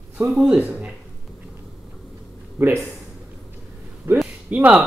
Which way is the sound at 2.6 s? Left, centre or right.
Right.